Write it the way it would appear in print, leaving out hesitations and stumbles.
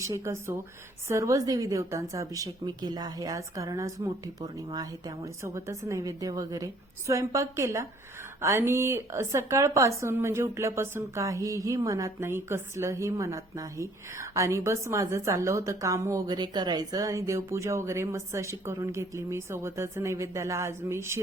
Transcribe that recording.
अभिषेक असो, सर्वच देवी देवतांचा अभिषेक मी केला आहे आज, कारण आज मोठी पौर्णिमा आहे. त्यामुळे सोबतच नैवेद्य वगैरे स्वयंपाक केला आणि सकाळपासून म्हणजे उठल्यापासून काहीही मनात नाही, कसलंही मनात नाही आणि बस माझं चाललं होतं काम वगैरे करायचं आणि देवपूजा वगैरे मस्त अशी करून घेतली मी. सोबतच नैवेद्याला आज मी.